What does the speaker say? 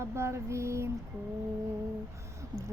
Барвінку.